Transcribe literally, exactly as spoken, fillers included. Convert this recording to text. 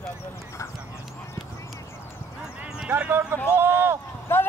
Gotta go to the ball.